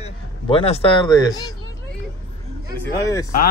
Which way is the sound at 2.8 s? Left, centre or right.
Centre.